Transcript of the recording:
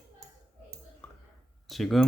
지금.